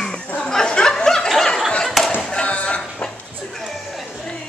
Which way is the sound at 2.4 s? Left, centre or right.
Left.